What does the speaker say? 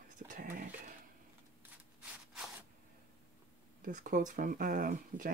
It's the tag. This quote's from